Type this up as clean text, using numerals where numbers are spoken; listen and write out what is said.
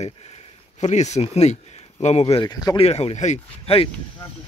فرنيس ثني اللهم بارك. طلق لي الحولي، حيد حيد.